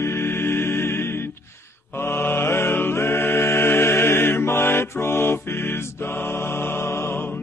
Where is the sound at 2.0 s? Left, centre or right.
Left.